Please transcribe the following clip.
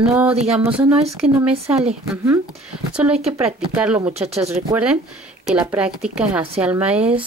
No digamos, no, es que no me sale. Solo hay que practicarlo, muchachas. Recuerden que la práctica hace al maestro.